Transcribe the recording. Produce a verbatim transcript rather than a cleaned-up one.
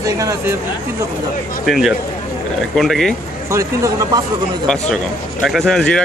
এখানে আছে তিন রকম জাত। তিন জাত। কোনটা কি? সরি, তিন রকম না, পাঁচ রকমের। পাঁচ রকম। একটা আছে জিরা।